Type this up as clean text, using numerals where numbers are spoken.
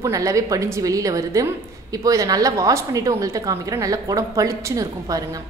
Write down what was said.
உப்பு நல்லாவே படிஞ்சு வெளியில் வருது. இப்போ இதை நல்லா வாஷ் பண்ணிவிட்டு உங்கள்கிட்ட காமிக்கிறேன். நல்லா குடம் பளிச்சுன்னு இருக்கும் பாருங்கள்.